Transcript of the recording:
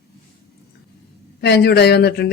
Pan ചൂടായി വന്നിട്ടുണ്ട്.